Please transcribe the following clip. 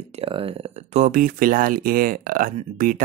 तो अभी फ़िलहाल ये बीटा।